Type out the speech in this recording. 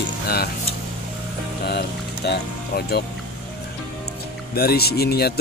Nah, ntar kita rojok. Dari si ininya tuh.